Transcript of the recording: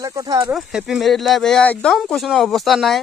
বেলেগ কথা আৰু happy married life. এয়া একদম কৈছোঁ নহয়, অৱস্থা নাই।